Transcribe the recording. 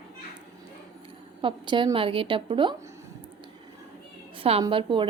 పప్పుచారు మరిగేటప్పుడు సాంబార్ పౌడర్.